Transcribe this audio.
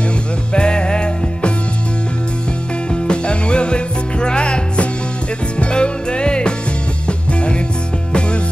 In the bed, and with its cracks, its whole days, and its.